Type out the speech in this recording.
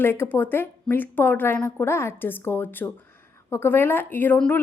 లేకపోతే milk powder అయినా కూడా యాడ్ చేసుకోవచ్చు. ఒకవేళ ఈ రెండు